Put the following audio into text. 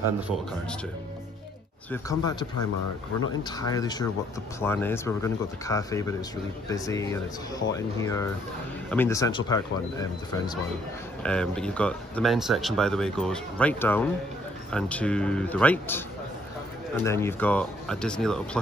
And the photo cards too. So we've come back to Primark. We're not entirely sure what the plan is. We were going to go to the cafe, but it's really busy and it's hot in here. I mean the Central Perk one, the Friends one. But you've got the men's section, by the way, goes right down and to the right. And then you've got a Disney little plush.